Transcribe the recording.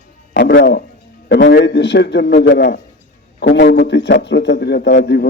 আমরা এবং এই দেশের জন্য যারা কোমলমতি ছাত্রছাত্রীরা তারা জীবন।